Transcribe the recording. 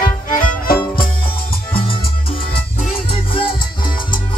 Y dice.